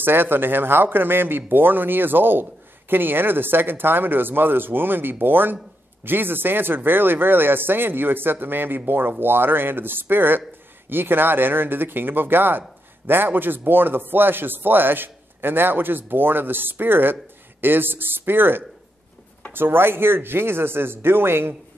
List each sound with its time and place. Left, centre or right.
0.0 s speech: right